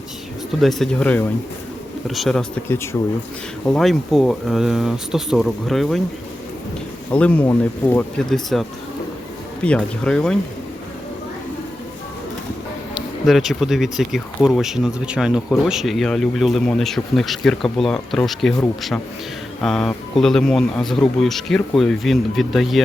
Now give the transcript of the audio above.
110 гривень. Перший раз таке чую. Лайм по 140 гривень. Лимони по 55 гривень. До речі, подивіться, які хороші, надзвичайно хороші. Я люблю лимони, щоб в них шкірка була трошки грубша. Коли лимон з грубою шкіркою, він віддає.